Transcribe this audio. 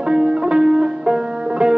(no speech)